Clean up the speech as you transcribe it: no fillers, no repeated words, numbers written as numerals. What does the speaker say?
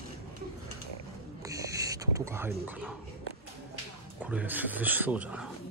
人とか入るんかな。これ涼しそうじゃな。